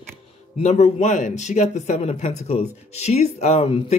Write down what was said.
Number one, she got the Seven of Pentacles. She's thinking